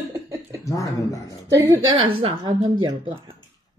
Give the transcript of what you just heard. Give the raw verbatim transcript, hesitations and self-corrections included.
那还能咋的？真是该咋吃咋餐，他们姐们不咋样。